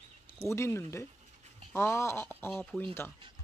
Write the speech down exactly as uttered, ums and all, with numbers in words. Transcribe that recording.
어디 있는데? 아, 아, 아, 보인다.